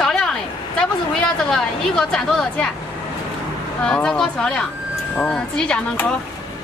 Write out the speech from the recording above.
销量嘞，咱不是为了这个一个赚多少钱，咱搞销量，自己家门口。